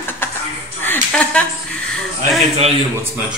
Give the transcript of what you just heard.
I can tell you what's my